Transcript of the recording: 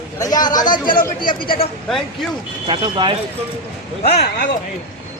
राजा राधा, चलो बेटी, पीछे हटो। Thank you. Pack up, guys. हाँ, आगो।